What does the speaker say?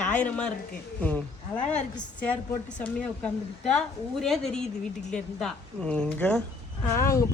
ஆயிரமா இருக்கு. அழகா இருக்கு. சேர் போட்டு செம்மையா உட்காந்துக்கிட்டா ஊரே தெரியுது வீட்டுக்குள்ள இருந்தா. எங்க? அங்க.